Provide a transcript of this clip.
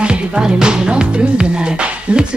Keep your body moving all through the night. Looks.